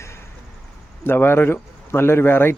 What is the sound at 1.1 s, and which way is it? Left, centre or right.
Speech, left.